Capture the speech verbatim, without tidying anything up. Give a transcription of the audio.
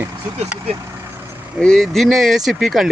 దీన్నే వేసి పీకండి.